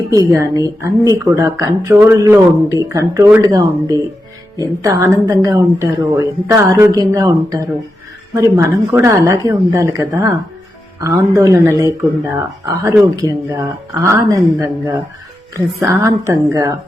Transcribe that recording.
BP కానీ అన్నీ కూడా కంట్రోల్లో ఉండి, కంట్రోల్డ్గా ఉండి ఎంత ఆనందంగా ఉంటారో, ఎంత ఆరోగ్యంగా ఉంటారో. మరి మనం కూడా అలాగే ఉండాలి కదా. ఆందోళన లేకుండా ఆరోగ్యంగా, ఆనందంగా, ప్రశాంతంగా.